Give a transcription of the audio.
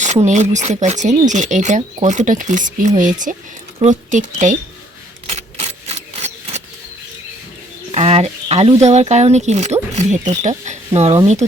শুনেই বুঝতে পারছেন যে এটা কতটা ক্রিস্পি হয়েছে প্রত্যেকটাই। আর আলু দেওয়ার কারণে কিন্তু ভেতরটা নরমই তো।